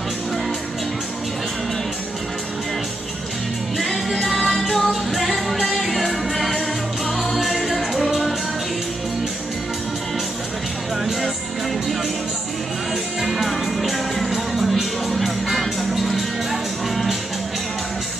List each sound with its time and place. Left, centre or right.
3.7 s music: centre
11.1 s music: centre
13.2 s music: centre